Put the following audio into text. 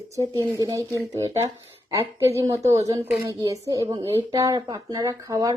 3 দিনেই কিন্তু এটা 1 কেজি মতো ওজন কমে গিয়েছে। এবং এইটা আপনারা খাওয়ার